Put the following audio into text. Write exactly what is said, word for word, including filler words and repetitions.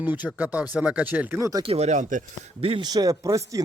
Внучок катався на качельки. Ну, такі варіанти. Більш прості.